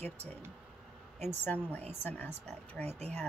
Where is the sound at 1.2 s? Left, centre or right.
Left.